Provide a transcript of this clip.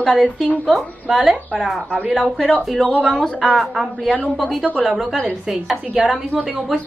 Del 5, ¿vale? Para abrir el agujero y luego vamos a ampliarlo un poquito con la broca del 6. Así que ahora mismo tengo puesto